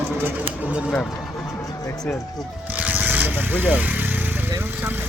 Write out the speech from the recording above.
খুব সুন্দর নাম দেখছেন, খুব সুন্দর নাম। বুঝাও। সামনে।